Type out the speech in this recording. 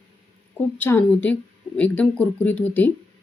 खूप छान होते, एकदम कुरकुरीत होते.